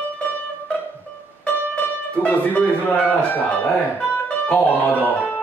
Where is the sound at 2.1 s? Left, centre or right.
Left.